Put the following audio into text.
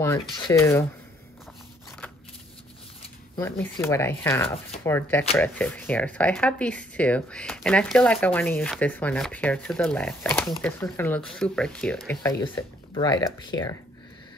Want to, let me see what I have for decorative here. So I have these two, and I feel like I want to use this one up here to the left. I think this one's going to look super cute if I use it right up here.